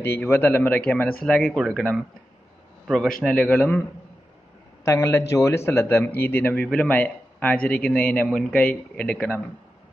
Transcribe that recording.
യുവതലമുറയ്ക്ക് മനസ്സിലാക്കി കൊടുക്കണം. പ്രൊഫഷണലുകളും തങ്ങളുടെ ജോലി സ്ഥലത്തും ഈ ദിനം വിപുലമായി ആചരിക്കുന്നതിന് മുൻകൈ എടുക്കണം.